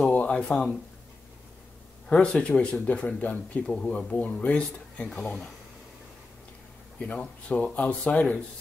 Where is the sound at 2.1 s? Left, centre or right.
Centre.